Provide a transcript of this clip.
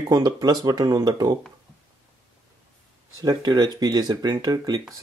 Click on the plus button on the top. Select your HP laser printer, click